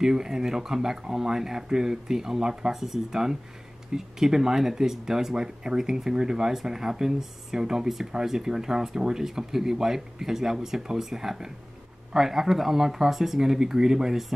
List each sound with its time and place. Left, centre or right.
0.0 s speech: centre